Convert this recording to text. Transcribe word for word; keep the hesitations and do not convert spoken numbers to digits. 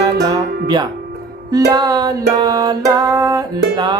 لا بیا لا لا لا لا.